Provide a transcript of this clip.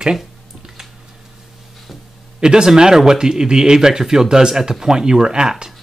Okay? It doesn't matter what the A vector field does at the point you were at.